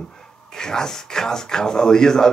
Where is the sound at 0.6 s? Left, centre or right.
Left.